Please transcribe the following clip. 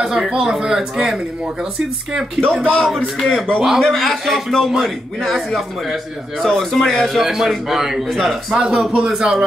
Aren't falling for that scam anymore, because I see the scam keep. Don't fall for the scam, bro. We never asked y'all for no money. We not asking y'all for money. So if somebody asks y'all for money, it's not us. Might as well pull this out right.